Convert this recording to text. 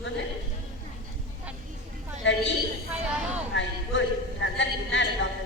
35. Good. అందరు విన్నారు.